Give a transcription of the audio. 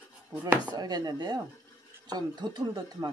무를 썰겠는데요. 좀 도톰도톰하게.